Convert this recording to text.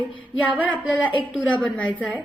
यावर आपल्याला एक तुरा बनवायचा आहे.